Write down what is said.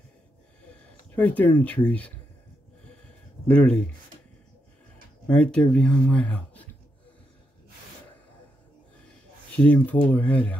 It's right there in the trees. Literally. Right there behind my house. She didn't pull her head out.